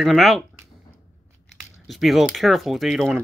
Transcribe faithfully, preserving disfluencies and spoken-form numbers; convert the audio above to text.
Take them out. Just be a little careful with it. You don't want to